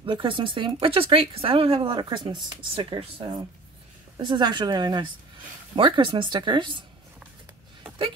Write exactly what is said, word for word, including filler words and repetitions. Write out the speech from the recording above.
The Christmas theme, which is great because I don't have a lot of Christmas stickers, so this is actually really nice. More Christmas stickers. Thank